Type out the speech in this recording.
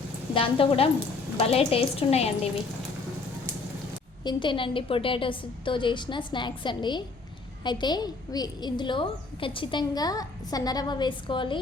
దాంతో కూడా భలే టేస్ట్ ఉన్నాయండి ఇవి. ఇంతేనండి పొటాటోస్తో చేసిన స్నాక్స్ అండి. అయితే ఇందులో ఖచ్చితంగా సన్న రవ్వ వేసుకోవాలి.